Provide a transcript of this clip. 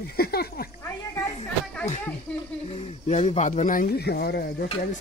आइए गाइस, खाना खाइए। ये अभी भात बनाएंगे और जो कि अभी।